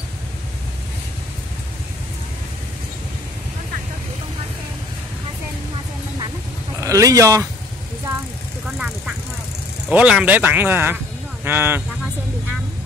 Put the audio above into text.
Con tặng cho chú bông hoa sen, hoa sen may mắn. Lý do? Lý do tụi con làm để tặng thôi. Ủa làm để tặng thôi hả? Dạ, đúng rồi. À. Là hoa sen bình an.